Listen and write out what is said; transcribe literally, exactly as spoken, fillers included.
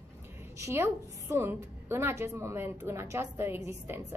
Și eu sunt în acest moment, în această existență,